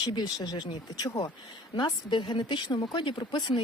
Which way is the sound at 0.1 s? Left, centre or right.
Left.